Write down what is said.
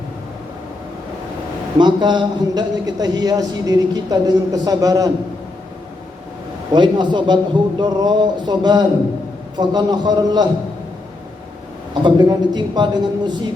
Maka hendaknya kita hiasi diri kita dengan kesabaran. Wa in asabathu darra sabar fakana khairan lah. Apabila ditimpa dengan musibah.